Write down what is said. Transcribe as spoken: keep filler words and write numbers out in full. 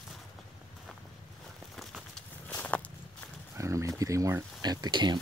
I don't know, maybe they weren't at the camp.